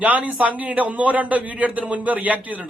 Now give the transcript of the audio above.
ഞാൻ ഈ സംഘിയുടെ ഒന്നോ രണ്ടോ വീഡിയോ എടുത്തതിന് മുൻപ് റിയാക്ട് ചെയ്തിട്ടുണ്ട്.